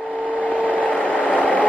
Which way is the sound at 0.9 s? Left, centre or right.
Left.